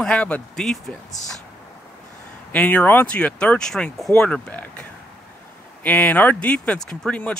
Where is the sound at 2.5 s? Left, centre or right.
Centre.